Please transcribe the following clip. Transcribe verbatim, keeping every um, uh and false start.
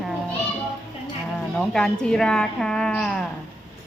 อ่าน้องการธีราค่ะ